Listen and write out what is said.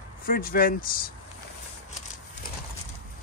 Fridge vents.